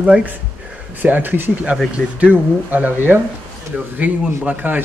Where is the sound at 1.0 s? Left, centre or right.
Right.